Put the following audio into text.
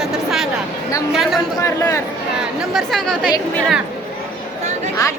तर सांगा. Number 1 parlour. Number सांगा होता. एकविरा. 8.